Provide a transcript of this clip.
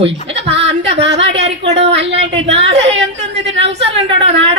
എന്റെ ബാബാടി ആരിക്കോടോ അല്ലാണ്ട് നാളെ എന്തെന്നിത് ട്രൗസറുണ്ടോടോ? നാട.